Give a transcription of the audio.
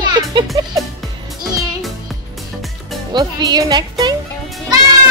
We'll see you next time. Bye.